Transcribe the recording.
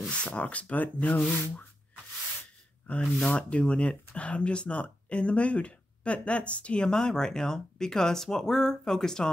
Socks, but no, I'm not doing it. I'm just not in the mood. But that's TMI right now because what we're focused on.